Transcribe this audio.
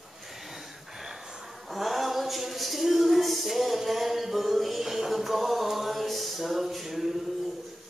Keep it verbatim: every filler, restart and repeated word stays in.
I will choose to listen and believe the voice of truth.